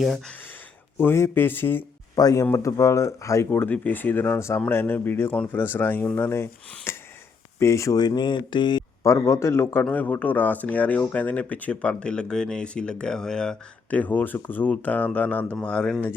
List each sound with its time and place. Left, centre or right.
0.9 s speech: left
2.1 s speech: left
3.5 s speech: left
4.4 s speech: left
4.7 s speech: left
7.6 s speech: left
9.0 s speech: left
9.9 s speech: left; by 13.6 s centre
13.9 s speech: left
15.5 s speech: centre